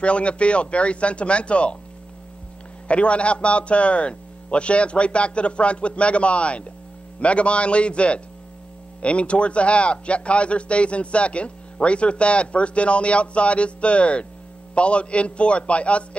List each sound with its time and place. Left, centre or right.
0.0 s a man's voice: left
2.9 s a man's voice: left